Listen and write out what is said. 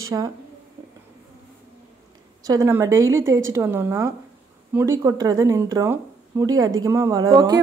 So இதை நம்ம daily தேய்ச்சிட்டு வந்தோம்னா முடி கொட்டுறது நின்றோம், முடி அதிகமாக வளரும். ஓகே.